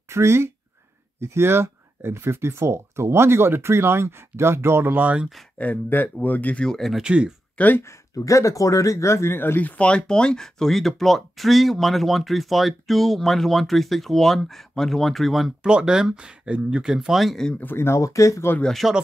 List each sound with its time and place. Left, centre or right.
0.1 s speech: right
5.6 s speech: left
6.6 s speech: centre
7.0 s speech: centre
7.5 s speech: left
7.8 s speech: left
9.3 s speech: left
9.6 s speech: left; by 15.5 s centre
15.6 s speech: centre
16.8 s speech: centre
17.7 s speech: left
18.8 s speech: centre